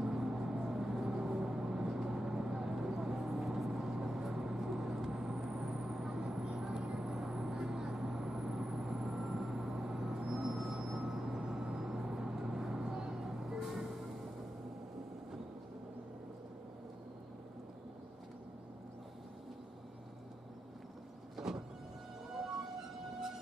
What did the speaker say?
(no speech)